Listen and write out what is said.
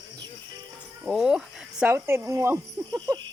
โอ้เสาติดงวง